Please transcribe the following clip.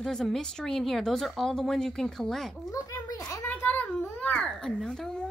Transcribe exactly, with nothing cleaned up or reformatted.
There's a mystery in here. Those are all the ones you can collect. Look, and we and I got a more. Another one?